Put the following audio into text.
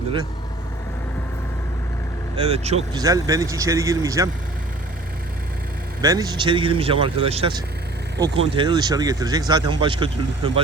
Evet, çok güzel. Ben hiç içeri girmeyeceğim. Ben hiç içeri girmeyeceğim arkadaşlar. O konteyneri dışarı getirecek. Zaten başka türlü.